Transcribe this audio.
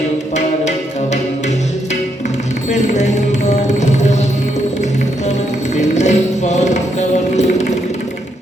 പാലും കവർന്നു, വെണ്ണയും പാലും കവർന്നു, അവൻ വെണ്ണയും പാലും കവർന്നു.